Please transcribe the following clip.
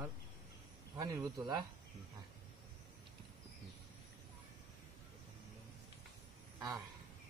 পানির বোতল, হ্যাঁ?